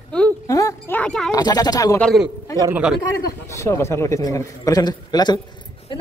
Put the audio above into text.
Relax.